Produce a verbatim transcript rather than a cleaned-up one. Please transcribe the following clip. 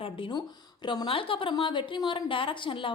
அப்படின்னு ரொம்ப நாளுக்கு அப்புறமா வெற்றிமாறன் டைரக்ஷன்ல.